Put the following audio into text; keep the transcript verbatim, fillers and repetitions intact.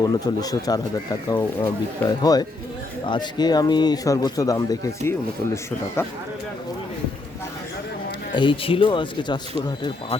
উনচল্লিশশো, চার হাজার টাকাও বিক্রয় হয়। আজকে আমি সর্বোচ্চ দাম দেখেছি উনচল্লিশশো টাকা। এই ছিল আজকে চাঁচকৈড় হাটের পাট।